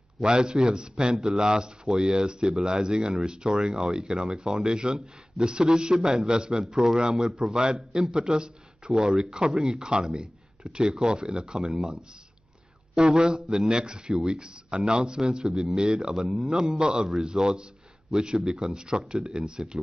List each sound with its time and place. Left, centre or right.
0.2 s speech: centre
12.9 s speech: centre